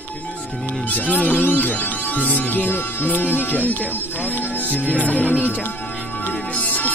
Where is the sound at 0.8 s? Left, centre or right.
Left.